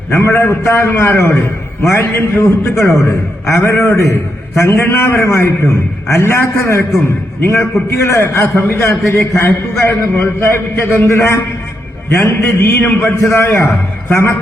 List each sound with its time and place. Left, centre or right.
0.1 s a man's voice: left
2.0 s a man's voice: left
2.6 s a man's voice: left
4.9 s a man's voice: left
5.2 s a man's voice: left